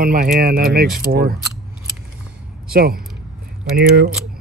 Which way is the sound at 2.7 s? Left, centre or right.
Right.